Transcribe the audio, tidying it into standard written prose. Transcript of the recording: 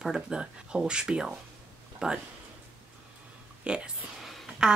Part of the whole spiel. But yes.